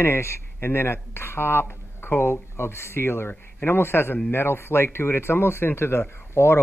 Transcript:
Finish and then a top coat of sealer. It almost has a metal flake to it. It's almost into the auto.